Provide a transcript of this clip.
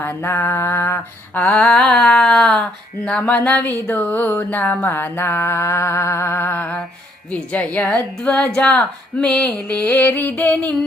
ಆ ನಮನವಿದೋ ನಮನ. ವಿಜಯಧ್ವಜ ಮೇಲೇರಿದೆ.